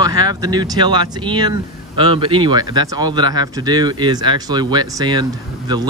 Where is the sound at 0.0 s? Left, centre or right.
Centre.